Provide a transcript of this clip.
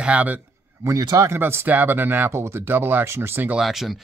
Have it. When you're talking about stabbing an apple with a double action or single action,